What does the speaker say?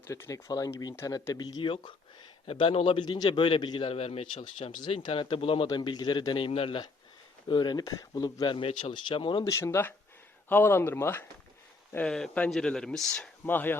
Tünek falan gibi internette bilgi yok. Ben olabildiğince böyle bilgiler vermeye çalışacağım size. İnternette bulamadığım bilgileri deneyimlerle öğrenip bulup vermeye çalışacağım. Onun dışında havalandırma, pencerelerimiz, mahya.